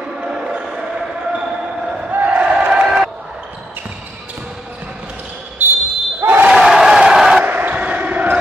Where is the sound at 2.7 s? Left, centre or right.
Centre.